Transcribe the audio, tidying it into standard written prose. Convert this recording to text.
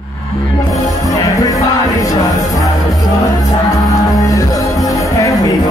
Everybody just have a good time. And we